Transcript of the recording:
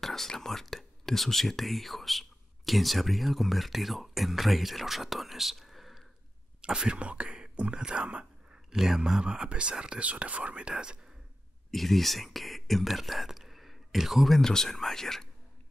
Tras la muerte de sus 7 hijos, quien se habría convertido en rey de los ratones. Afirmó que una dama le amaba a pesar de su deformidad, y dicen que, en verdad, el joven Drosselmayer.